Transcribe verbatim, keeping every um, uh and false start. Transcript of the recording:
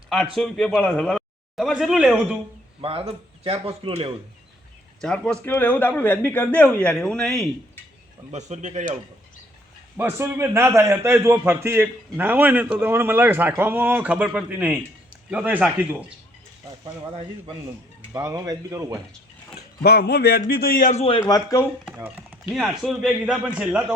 આઠસો રૂપિયા પડે છે, બરાબર. તમારે કેટલું લેવું હતું? મારે તો ચાર પાંચ કિલો લેવું છે. ચાર પાંચ કિલો લેવું તો આપણે વ્યાજબી કરી દેવું યાર, એવું નહીં. પણ બસો રૂપિયા કરી આવું પડે. બસો રૂપિયા ના થાય. અત્યારે જો ફરતી એક ના હોય ને તો તમને મને લાગે શાખવામાં ખબર પડતી નહીં. લો, તમે શાખી જુઓ. શાકવાની વાત સાચી છે, પણ ભાવમાં વ્યાજબી કરવું પડે. ભાવમાં વ્યાજબી તો યાર, જુઓ, એક વાત કહું. હા. મેં આઠસો રૂપિયા કીધા, પણ છેલ્લા.